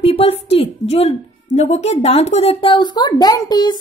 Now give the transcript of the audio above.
Peoples teeth, जो लोगों के दांत को देखता है उसको डेंटिस्ट।